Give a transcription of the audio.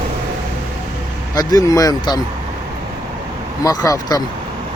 Один мен там махав там.